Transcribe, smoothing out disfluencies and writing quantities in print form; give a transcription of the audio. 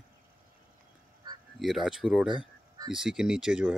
ये राजपुर रोड है, इसी के नीचे जो है।